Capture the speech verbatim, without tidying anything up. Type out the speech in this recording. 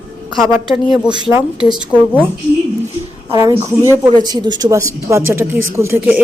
খাবারটা নিয়ে বসলাম, টেস্ট করব। আর আমি ঘুমিয়ে পড়েছি দুষ্টু বাচ্চাটাকে স্কুল থেকে।